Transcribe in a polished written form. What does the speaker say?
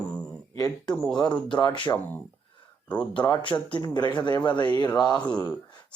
8 முக ருத்ராட்சம். ருத்ராட்சத்தின் கிரக தேவதை ராகு.